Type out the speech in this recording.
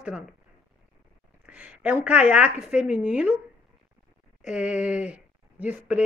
Mostrando. É um caiaque feminino, de spray.